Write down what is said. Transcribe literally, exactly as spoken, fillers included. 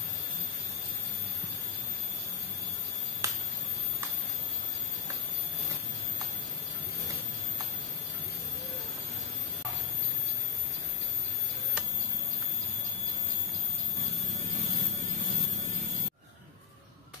(no speech)